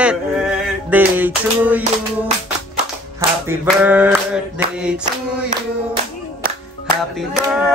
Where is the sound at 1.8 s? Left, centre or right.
Centre.